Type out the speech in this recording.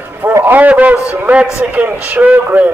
For all those Mexican children.